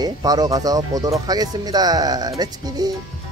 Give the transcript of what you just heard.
바로 가서 보도록 하겠습니다. Let's get it!